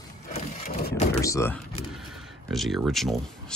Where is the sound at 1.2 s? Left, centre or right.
Centre.